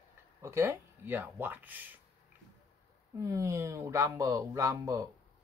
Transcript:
Okay, yeah, watch. Ulamba, ulamba.